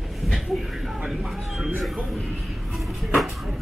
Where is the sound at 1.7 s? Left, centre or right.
Centre.